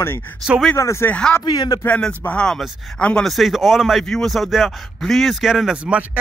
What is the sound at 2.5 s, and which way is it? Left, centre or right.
Speech, centre.